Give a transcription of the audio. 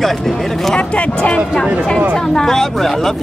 Guys leave 8 o'clock? Left at 10, no, 10 till 9. Barbara, I love.